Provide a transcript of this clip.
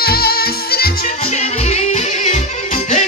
Sreće kćeri.